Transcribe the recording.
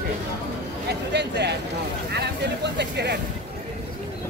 100 দেন আর আমি দিলে 50 টাকা।